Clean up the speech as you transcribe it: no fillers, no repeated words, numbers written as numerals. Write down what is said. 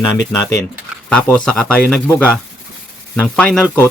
Ginamit natin. Tapos saka tayo nagbuga ng final coat.